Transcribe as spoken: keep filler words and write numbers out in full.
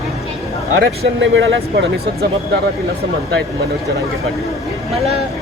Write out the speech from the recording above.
आरक्षण नाही मिळाल्यास फडणवीसच जबाबदार राहतील असं म्हणतायत मनोज जरांगे पाटील. मला.